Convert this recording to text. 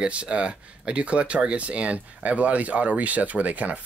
I do collect targets, and I have a lot of these auto resets where they kind of